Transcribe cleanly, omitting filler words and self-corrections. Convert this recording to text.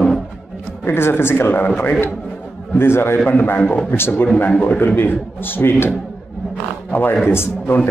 It is a physical level, right? This is a ripened mango. It's a good mango. It will be sweet. Avoid this. Don't.